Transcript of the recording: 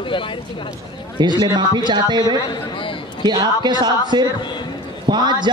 इसलिए माफी चाहते हुए कि आपके साथ सिर्फ 5।